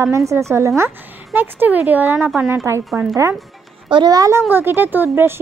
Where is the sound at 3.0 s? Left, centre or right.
Right.